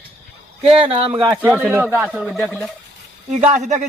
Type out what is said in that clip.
केहन आम गाछ छलै? गाछ देख ले। ई गाछ देखे।